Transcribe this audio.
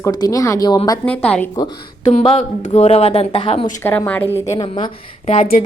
ಕೊಡ್ತೀನಿ. ಹಾಗೆ 9ನೇ ತಾರೀಕು ತುಂಬ ಘೋರವಾದಂತಹ ಮುಷ್ಕರ ಮಾಡಲಿದೆ ನಮ್ಮ ರಾಜ್ಯದ.